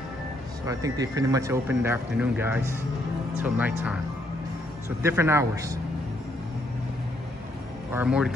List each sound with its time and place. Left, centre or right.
0.7 s speech: centre
7.9 s speech: centre